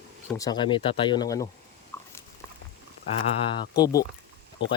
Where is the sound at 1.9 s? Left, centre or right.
Centre.